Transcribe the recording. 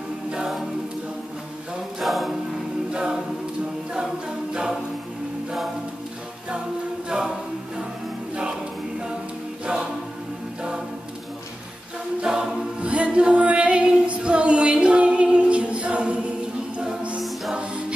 When the rain's blowing in your face.